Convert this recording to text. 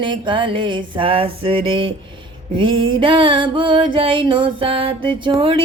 કાલે સાસરે. વીરા ભોજાઈનો સાથ છોડી.